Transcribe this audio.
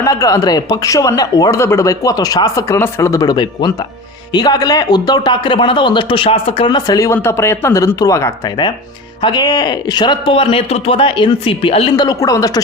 ಅಂದ್ರೆ ಪಕ್ಷವನ್ನೇ ಒಡೆದು ಬಿಡಬೇಕು ಅಥವಾ ಶಾಸಕರನ್ನ ಸೆಳೆದು ಬಿಡಬೇಕು ಅಂತ. ಈಗಾಗಲೇ ಉದ್ಧವ್ ಠಾಕ್ರೆ ಬಣದ ಒಂದಷ್ಟು ಶಾಸಕರನ್ನ ಸೆಳೆಯುವಂತ ಪ್ರಯತ್ನ ನಿರಂತರವಾಗಿ ಆಗ್ತಾ ಇದೆ. ಹಾಗೆಯೇ ಶರದ್ ಪವಾರ್ ನೇತೃತ್ವದ NCP ಅಲ್ಲಿಂದಲೂ ಕೂಡ ಒಂದಷ್ಟು.